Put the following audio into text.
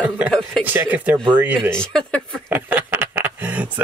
Check if they're breathing. Make sure they're breathing. So.